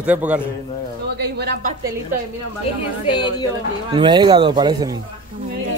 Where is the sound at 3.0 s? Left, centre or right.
Centre.